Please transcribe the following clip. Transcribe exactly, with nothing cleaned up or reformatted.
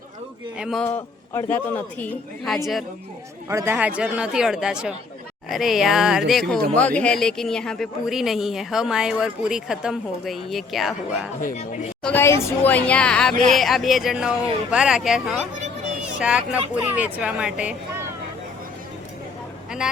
એમાં અડધા તો નથી હાજર, અડધા હાજર નથી, અડધા છે. अरे यार, देखो, मग है लेकिन यहाँ पे पूरी नहीं है। हम आए और पूरी खत्म हो गई, ये क्या हुआ? તો ગાઈસ, જુઓ, અહીંયા આ બે આ બે જણનો ઊભા રાખ્યા છે શાક ને પૂરી વેચવા માટે. અને.